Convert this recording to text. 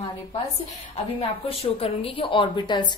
हमारे पास। अभी मैं आपको शो करूंगी कि ऑर्बिटल्स।